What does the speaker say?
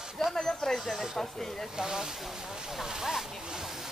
Già me le ho prese le pastiglie stamattina. No, guarda che.